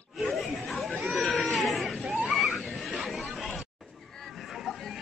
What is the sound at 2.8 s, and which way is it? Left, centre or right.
Chatter, centre.